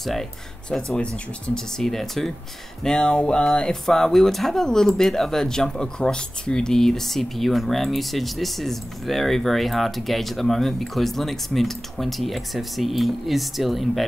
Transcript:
Say. So that's always interesting to see there too. Now, if we were to have a little bit of a jump across to the CPU and RAM usage, this is very, very hard to gauge at the moment because Linux Mint 20 XFCE is still in beta.